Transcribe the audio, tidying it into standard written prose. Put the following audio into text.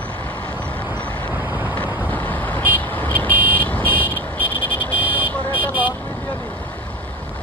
উপরে একটা long video.